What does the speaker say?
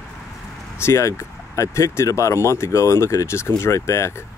See, I picked it about a month ago, and look at it, it just comes right back.